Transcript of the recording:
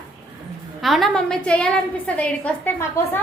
అవునా మమ్మీ, చేయాలనిపిస్తుంది ఇక్కడికి వస్తే మా కోసం?